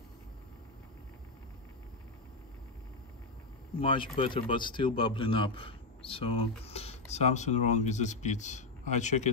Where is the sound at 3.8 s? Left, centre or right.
Centre.